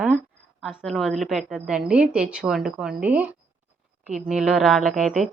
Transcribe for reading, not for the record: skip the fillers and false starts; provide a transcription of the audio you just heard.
అస్సలు వదిలిపెట్టద్దండి, తెచ్చి వండుకోండి. కిడ్నీలో రాళ్ళకైతే.